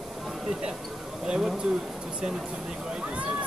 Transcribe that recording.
Yeah, but I want to send it to Lego Ideas.